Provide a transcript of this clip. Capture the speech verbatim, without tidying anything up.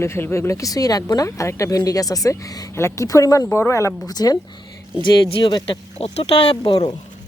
ফেলবো, এগুলো কিছুই রাখবো না। আর একটা ভেন্ডি গাছ আছে, এলা কী পরিমাণ বড় এলা বুঝেন যে জিও ব্যাগটা কতটা বড়।